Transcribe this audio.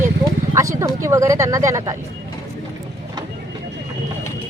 तू, अशी धमकी वगैरे त्यांना देण्यात आली.